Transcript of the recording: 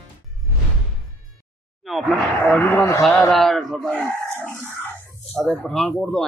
नाम अपना? रजनीकांत खाया दा, अते पठानकोट तो।